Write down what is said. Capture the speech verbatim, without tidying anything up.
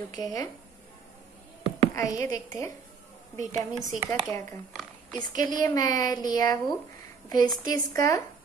चुके हैं। आइए देखते हैं विटामिन सी का क्या काम। इसके लिए मैं लिया हूँ वेस्टिज का।